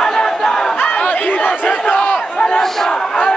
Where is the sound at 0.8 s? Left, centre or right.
Left.